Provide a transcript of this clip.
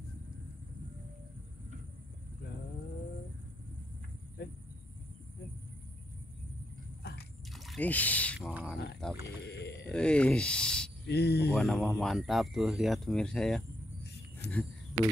Ih, mantap. Ih, pokoknya mah mantap tuh, lihat pemirsa ya. Tuh.